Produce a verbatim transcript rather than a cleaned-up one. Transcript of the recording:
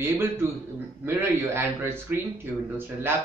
Be able to mirror your Android screen to your Windows ten laptop.